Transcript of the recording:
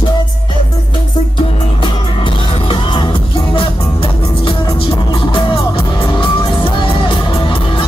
Everything's a game. Looking up, nothing's gonna change now.